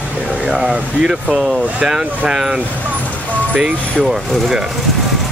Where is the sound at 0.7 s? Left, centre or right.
Centre.